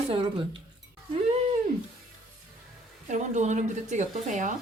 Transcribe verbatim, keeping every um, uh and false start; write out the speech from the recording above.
여러분. 음! 여러분도 오늘은 부대찌개 어떠세요?